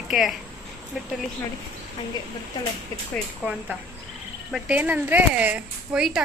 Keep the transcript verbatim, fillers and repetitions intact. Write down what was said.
Okay, but ಅಲ್ಲಿ ನೋಡಿ, ಹಾಗೆ ಬರ್ತಾಳೆ ಎತ್ಕೊ ಎತ್ಕೊ ಅಂತ. ಬಟ್ ಏನಂದರೆ ವೈಟ್.